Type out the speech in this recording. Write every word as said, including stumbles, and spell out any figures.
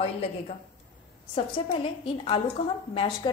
Oil लगेगा। सबसे पहले इन आलू को हम मैश कर।